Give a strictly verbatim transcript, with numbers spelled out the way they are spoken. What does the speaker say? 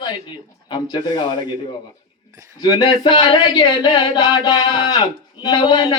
आमच्या तर गावाला गेले बाबा. जुन सार गेलं दादा, नव.